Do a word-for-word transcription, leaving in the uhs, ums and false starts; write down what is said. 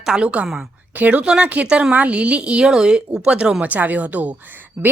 તાલુકામાં ખેડૂતોના ખેતરમાં લીલી ઈયળોએ ઉપદ્રવ મચાવ્યો હતો. બે.